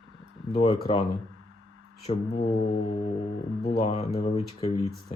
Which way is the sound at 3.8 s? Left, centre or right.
Left.